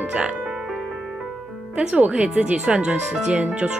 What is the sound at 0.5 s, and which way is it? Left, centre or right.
Music, centre.